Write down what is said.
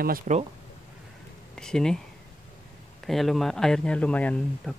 Mas Bro, di sini kayaknya airnya lumayan bagus.